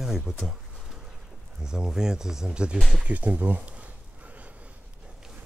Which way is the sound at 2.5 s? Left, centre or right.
Right.